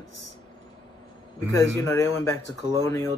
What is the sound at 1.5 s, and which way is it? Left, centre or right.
Speech, centre.